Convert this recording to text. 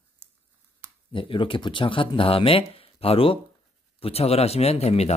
네, 이렇게 부착한 다음에 바로 부착을 하시면 됩니다.